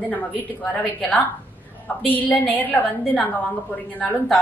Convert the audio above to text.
நம்ம வீட்டுக்கு வர வைக்கலாம். அப்படி இல்லை நேரில் வந்து நாங்கள் வாங்க போறீங்கனாலும்.